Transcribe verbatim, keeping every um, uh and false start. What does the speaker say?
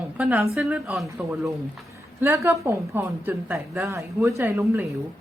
ผนังเส้นเลือดอ่อนตัวลง และก็โป่งพองจนแตกได้ หัวใจล้มเหลว